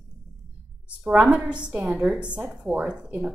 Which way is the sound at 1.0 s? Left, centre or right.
Centre.